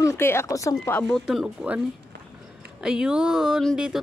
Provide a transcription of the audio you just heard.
Kay ako sang paabuton og kuan eh. Ayun, dito.